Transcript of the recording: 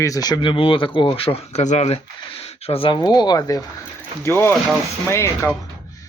Дивіться, щоб не було такого, що казали, що заводив, дьоргав, смикав.